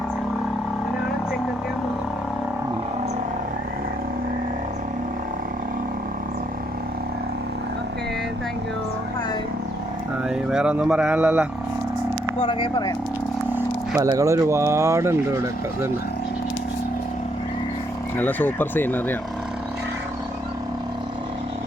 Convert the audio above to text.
ഇതിനാണ് തെക്കൊക്കെ. Okay, thank you, hi. വേറെ ഒന്നും പറയാനില്ലല്ലോ. പുറകെ പറയാം. വലകൾ ഒരുപാടുണ്ട് ഇവിടെ. ഇതുണ്ട്, നല്ല സൂപ്പർ സീനറിയാണ്.